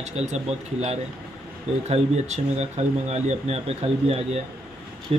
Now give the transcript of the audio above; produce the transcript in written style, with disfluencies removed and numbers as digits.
आजकल सब बहुत खिला रहे हैं। तो ये खल भी अच्छे में का खल मंगा लिया, अपने यहाँ पे खल भी आ गया। फिर।